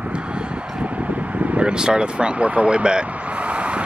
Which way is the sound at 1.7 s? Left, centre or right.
Right.